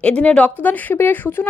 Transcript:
এদিনের রক্তদান শিবিরের সূচনা।